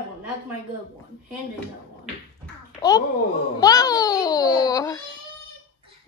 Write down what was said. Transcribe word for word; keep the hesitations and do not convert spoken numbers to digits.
That's my good one. Handing that one. Oh, wow!